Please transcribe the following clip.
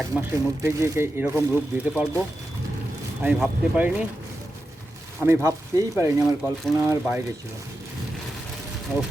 এক মাসের মধ্যে যে এরকম রূপ দিতে পারবো আমি ভাবতে পারিনি, আমি ভাবতেই পারিনি, আমার কল্পনার বাইরে ছিল।